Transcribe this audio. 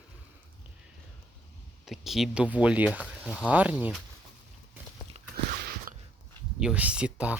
Такі доволі гарні. І ось ці.